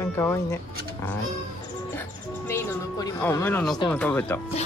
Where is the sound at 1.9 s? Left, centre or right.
Centre.